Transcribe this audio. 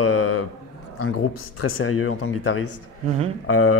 Un groupe très sérieux en tant que guitariste.